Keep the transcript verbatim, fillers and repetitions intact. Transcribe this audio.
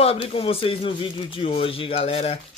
Vou abrir com vocês no vídeo de hoje, galera.